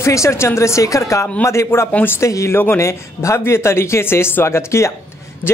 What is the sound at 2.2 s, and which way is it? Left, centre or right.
Speech, left.